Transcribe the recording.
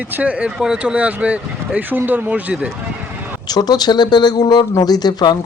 নিচ্ছে, এরপরে চলে আসবে এই সুন্দর মসজিদে। ছোট ছেলেপেলেগুলোর নদীতে প্রাণ।